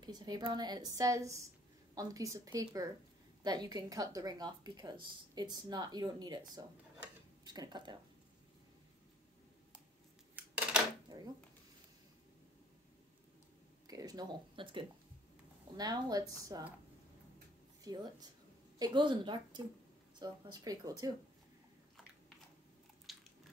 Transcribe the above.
Piece of paper on it, and it says on the piece of paper that you can cut the ring off because it's not, you don't need it, so I'm just going to cut that off. There we go. Okay, there's no hole. That's good. Well, now let's feel it. It glows in the dark too, so that's pretty cool too.